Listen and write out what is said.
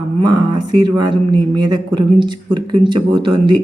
అమ్మ ఆశీర్వాదం నీ మీద కురిపించబోతోంది.